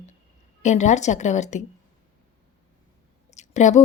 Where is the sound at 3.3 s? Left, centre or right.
Left.